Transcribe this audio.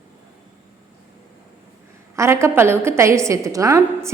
அரை கப் அளவுக்கு தயிர் சேர்த்துக்கலாம்.